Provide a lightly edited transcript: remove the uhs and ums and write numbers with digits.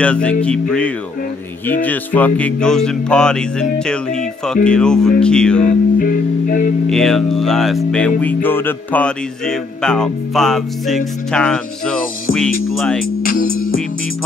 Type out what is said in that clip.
Doesn't keep real. He just fucking goes and parties until he fucking overkill. In life, man, we go to parties about 5-6 times a week. Like, we be